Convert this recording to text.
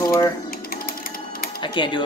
I can't do it.